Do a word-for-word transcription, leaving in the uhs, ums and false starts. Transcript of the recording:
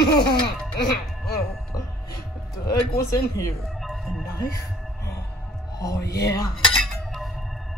What the heck was in here? A knife? Oh yeah.